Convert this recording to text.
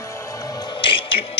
Take it.